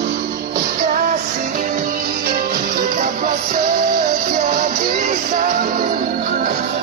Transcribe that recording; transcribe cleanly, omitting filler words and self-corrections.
Kasih, tetaplah setia di sampingku.